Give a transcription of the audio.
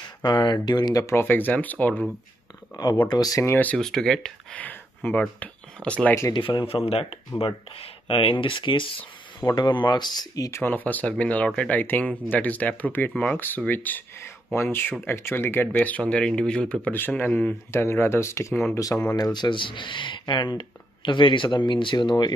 during the prof exams or whatever seniors used to get, but slightly different from that. But in this case, whatever marks each one of us have been allotted, I think that is the appropriate marks which one should actually get based on their individual preparation, and then rather sticking on to someone else's and the various other means.